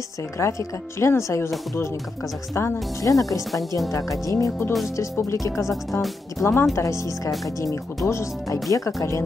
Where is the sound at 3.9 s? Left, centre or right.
Left.